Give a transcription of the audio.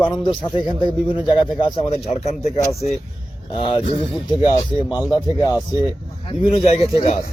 আনন্দের সাথে এখান থেকে বিভিন্ন জায়গা থেকে আসে, আমাদের ঝাড়খণ্ড থেকে আসে, যোগীপুর থেকে আসে, মালদা থেকে আসে, বিভিন্ন জায়গা থেকে আসে।